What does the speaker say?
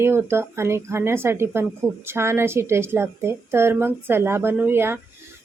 होतं आणि खाण्यासाठी पण खूप छान अशी टेस्ट लागते. तर मग चला बनवूया.